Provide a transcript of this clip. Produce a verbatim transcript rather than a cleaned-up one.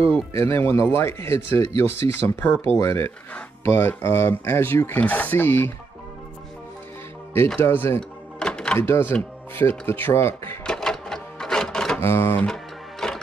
And then when the light hits it, you'll see some purple in it. But um, as you can see, it doesn't it doesn't fit the truck. Um,